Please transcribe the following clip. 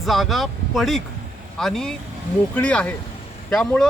जागा पडीक आणि मोकळी आहे, त्यामुळं.